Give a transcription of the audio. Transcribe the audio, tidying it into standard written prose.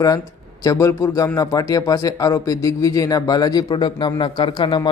ઉપરાંત જબલપુર ગામના પાટિયા પાસે આરોપી દિગ્વિજયના બાલાજી પ્રોડક્ટ નામના કારખાનામાં.